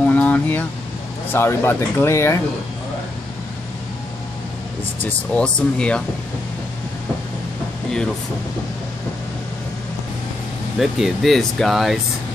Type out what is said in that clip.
Going on here. Sorry about the glare. It's just awesome here. Beautiful. Look at this, guys.